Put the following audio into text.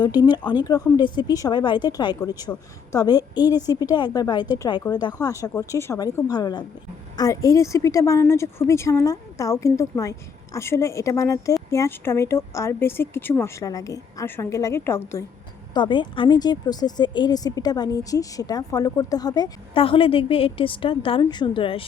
ডিমের অনেক রকম রেসিপি সবাই বাড়িতে ট্রাই করেছো, তবে এই রেসিপিটা একবার বাড়িতে ট্রাই করে দেখো, আশা করছি সবারই খুব ভালো লাগবে। আর এই রেসিপিটা বানানো যে খুবই ঝামেলা তাও কিন্তু নয়। আসলে এটা বানাতে পেঁয়াজ, টমেটো আর বেসিক কিছু মশলা লাগে, আর সঙ্গে লাগে টক দই। তবে আমি যে প্রসেসে এই রেসিপিটা বানিয়েছি সেটা ফলো করতে হবে, তাহলে দেখবে এর টেস্টটা দারুণ সুন্দর আসে।